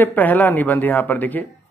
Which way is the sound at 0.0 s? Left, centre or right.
Left.